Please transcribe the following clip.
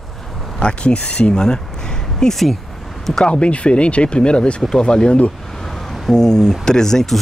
Aqui em cima, né? Enfim, um carro bem diferente aí, primeira vez que eu estou avaliando um 300.